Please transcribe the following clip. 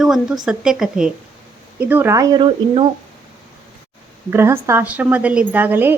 ಇದು ಒಂದು ಸತ್ಯಕಥೆ. ಇದು ರಾಯರು ಇನ್ನೂ ಗೃಹಸ್ಥಾಶ್ರಮದಲ್ಲಿದ್ದಾಗಲೇ.